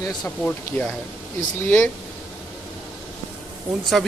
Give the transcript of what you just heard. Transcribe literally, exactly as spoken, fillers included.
ने सपोर्ट किया है, इसलिए उन सभी।